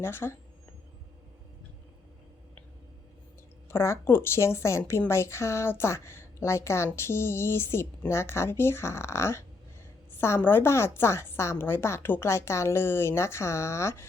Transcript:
นะคะ พระกรุเชียงแสนพิมพ์ใบข้าวจ้ะรายการที่ 20 นะคะพี่ๆขา300 บาทจ้ะ300 บาททุกรายการเลยนะคะ